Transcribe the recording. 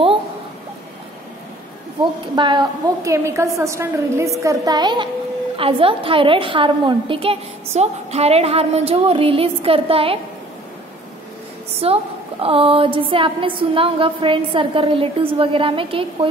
वो chemical substance release करता है as a thyroid hormone, ठीक है। सो थायराइड हार्मोन जो वो रिलीज करता है। सो जैसे आपने सुना होगा friend circle, relatives वगैरह में कि कोई।